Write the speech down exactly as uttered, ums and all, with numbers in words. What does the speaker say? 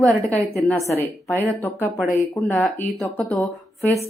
అరటికాయ తిన్నా సరే పైన తొక్క పడేయకుండా ఈ తొక్కతో ఫేస్.